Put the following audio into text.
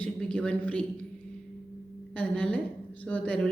Should be given free. அதனால் so there.